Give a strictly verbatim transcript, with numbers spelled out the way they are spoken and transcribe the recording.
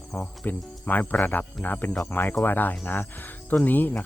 เนาะเป็นไม้ประดับนะเป็นดอกไม้ก็ว่าได้นะ ต้นนี้นะ